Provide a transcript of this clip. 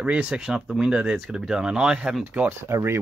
Rear section up the window there, it's got to be done, and I haven't got a rear